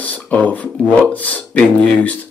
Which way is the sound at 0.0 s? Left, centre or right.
Centre.